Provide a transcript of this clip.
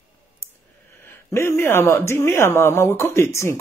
Me and my mama, we come dey think.